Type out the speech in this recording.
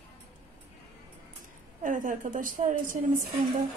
Evet arkadaşlar, reçelimiz fırında.